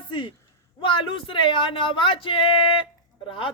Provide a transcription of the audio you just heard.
वालुसरे या नावाचे राहत.